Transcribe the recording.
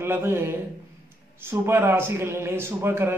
அல்லது சுப ராசிகளிலே சுப.